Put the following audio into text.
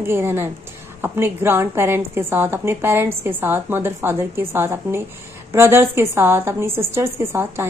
रहना है, अपने ग्रैंड पेरेंट्स के साथ, अपने पेरेंट्स के साथ, मदर फादर के साथ, अपने ब्रदर्स के साथ, अपनी सिस्टर्स के साथ टाइम।